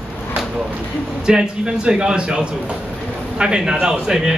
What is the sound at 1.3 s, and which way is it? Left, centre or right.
A man's voice, centre.